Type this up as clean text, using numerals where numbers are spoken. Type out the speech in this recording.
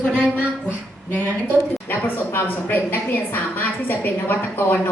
เขาได้มากกว่านะคะนั่นก็คือและประสบความสำเร็จนักเรียนสามารถที่จะเป็นนวัตกร